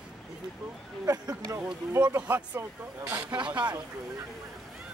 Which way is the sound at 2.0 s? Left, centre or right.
Right.